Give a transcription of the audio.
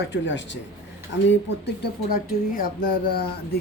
চলে আসছে। আমি প্রত্যেকটা প্রোডাক্টেরই আপনার।